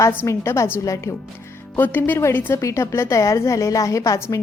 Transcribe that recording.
5 मिनटं बाजूला ठेवू. कोथिंबीर वडीचं पीठ आपलं तयार झालेलं आहे. 5 मिनिटं.